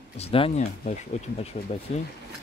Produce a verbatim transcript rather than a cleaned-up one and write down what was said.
Здание, большой, очень большой бассейн.